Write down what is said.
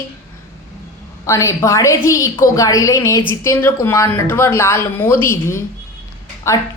અને ભાડેથી ઇકો ગાડી લઈને જીતેન્દ્રકુમાર નટવરલાલ મોદીની.